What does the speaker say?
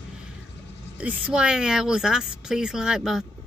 This is why I always ask, please like my